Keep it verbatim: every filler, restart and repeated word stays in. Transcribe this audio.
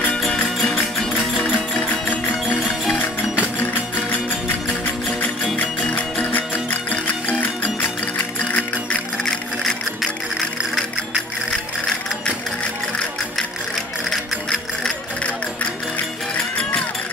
(no speech)